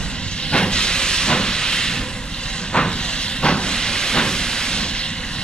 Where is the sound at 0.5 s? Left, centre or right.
Left.